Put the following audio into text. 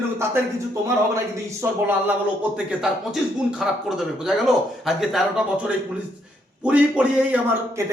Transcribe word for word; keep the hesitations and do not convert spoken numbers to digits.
তাদের কিছু তোমার হবে না, কিন্তু ঈশ্বর বলো, আল্লাহ বলো, ওপর থেকে তার পঁচিশ গুণ খারাপ করে দেবে। বোঝা গেল? আজকে তেরোটা বছর এই পুলিশ পড়িয়ে পড়িয়েই আমার কেটে।